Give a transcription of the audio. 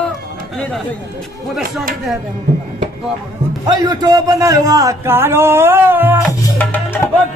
ले जाओ, वो 10 रुपये है। और लुटो बनरवा कारो।